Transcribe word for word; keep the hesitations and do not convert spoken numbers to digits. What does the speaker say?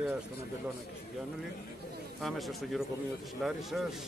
Στον Αμπελώνα και στη Γιάννουλη, άμεσα στο γυροκομείο της Λάρισας.